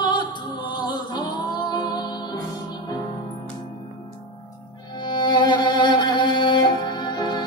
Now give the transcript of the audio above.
Todo.